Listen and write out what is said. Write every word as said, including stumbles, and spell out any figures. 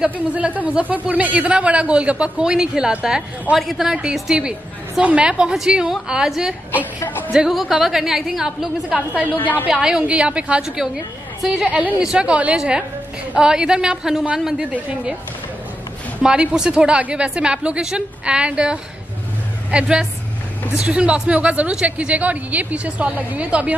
गप्पे मुझे लगता है मुजफ्फरपुर में इतना बड़ा गोलगप्पा कोई नहीं खिलाता है और इतना टेस्टी भी। सो, मैं पहुंची हूँ आज एक जगह को कवर करने। I think आप लोग में से काफ़ी सारे लोग यहाँ पे आए होंगे, यहाँ पे खा चुके होंगे। सो, ये जो एल एन मिश्रा कॉलेज है, इधर में आप हनुमान मंदिर देखेंगे, मारीपुर से थोड़ा आगे। वैसे map location and address description box में होगा, ज़रूर चेक कीजिएगा। और ये पीछे स्टॉल लगी हुई है, तो अभी।